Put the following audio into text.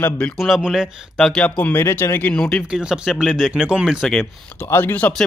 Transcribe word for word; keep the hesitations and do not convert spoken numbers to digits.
बिल्कुल ना भूलें, ताकि आपको मेरे चैनल की नोटिफिकेशन सबसे पहले देखने को मिल सके। तो आज की जो सबसे